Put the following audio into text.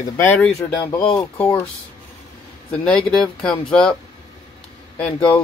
The batteries are down below, of course. The negative comes up and goes.